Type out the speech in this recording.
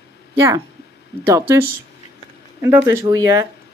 Ja, dat dus. En dat is hoe je